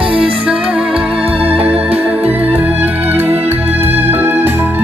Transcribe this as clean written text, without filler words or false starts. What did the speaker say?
Gian.